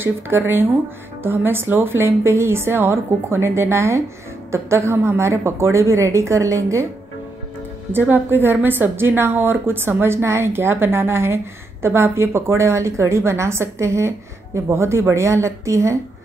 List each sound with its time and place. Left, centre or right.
0.0 s a woman's voice: right
7.9 s a woman's voice: right